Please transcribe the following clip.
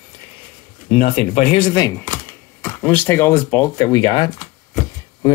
Nothing. But here's the thing. We'll just take all this bulk that we got. We're